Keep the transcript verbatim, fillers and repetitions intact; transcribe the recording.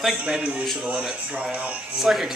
I think maybe we should have let it dry out. It's like a